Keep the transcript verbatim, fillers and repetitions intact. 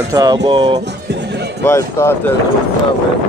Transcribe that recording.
Talk about Vybz Kartel Junior.